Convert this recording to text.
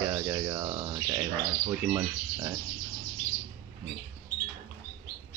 Cho em ở thành phố Hồ Chí Minh. Đấy.